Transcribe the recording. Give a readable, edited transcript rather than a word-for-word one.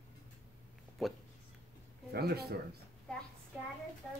What? Thunderstorms. That scattered.